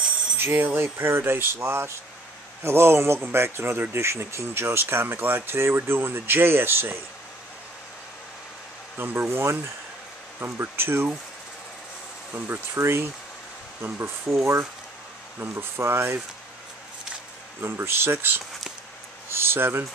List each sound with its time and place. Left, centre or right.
0.4 s speech: right
8.9 s speech: right
12.4 s speech: right
14.3 s speech: right
17.6 s speech: right